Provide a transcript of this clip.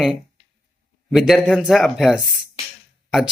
विद्यार्थ्यांचा अभ्यास.